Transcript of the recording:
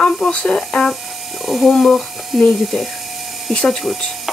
Aanpassen en 190. Die staat goed.